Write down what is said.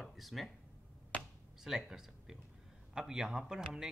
इसमें सेलेक्ट कर सकते हो। अब यहाँ पर हमने